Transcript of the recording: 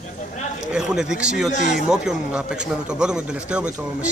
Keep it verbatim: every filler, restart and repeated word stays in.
Έχουν δείξει ότι με όποιον να παίξουμε, με τον πρώτο, με τον τελευταίο, με το